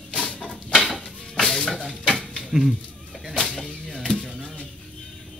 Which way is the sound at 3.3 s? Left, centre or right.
Left.